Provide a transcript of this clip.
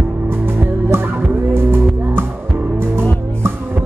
And I break out.